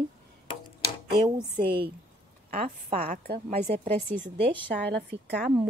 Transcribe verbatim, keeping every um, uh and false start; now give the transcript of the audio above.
Eu usei a faca, mas é preciso deixar ela ficar